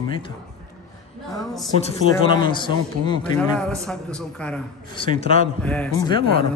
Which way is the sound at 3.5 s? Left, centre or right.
Centre.